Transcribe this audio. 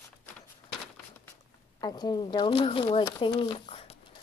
I don't know, I think.